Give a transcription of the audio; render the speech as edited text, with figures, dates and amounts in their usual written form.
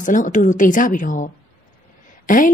စလုံးအတူတူတေကြပြီးတော့။ အဲ